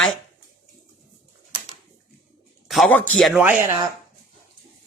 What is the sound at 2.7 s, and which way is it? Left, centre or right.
Speech, centre.